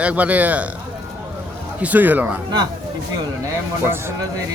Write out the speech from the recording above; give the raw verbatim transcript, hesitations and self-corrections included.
একবারে কিছুই হলো না। না, কিছুই হলো না। মনে হচ্ছিল যে।